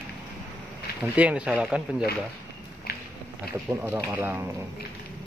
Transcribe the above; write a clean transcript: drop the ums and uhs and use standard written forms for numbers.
Nanti yang disalahkan penjaga ataupun orang-orang.